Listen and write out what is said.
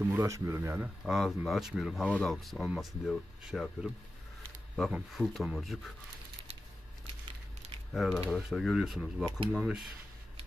Uğraşmıyorum yani. Ağzını açmıyorum. Hava da almasın diye şey yapıyorum. Bakın full tomurcuk. Evet arkadaşlar, görüyorsunuz vakumlamış.